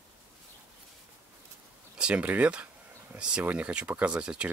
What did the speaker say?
Всем привет! Сегодня хочу показать очередной.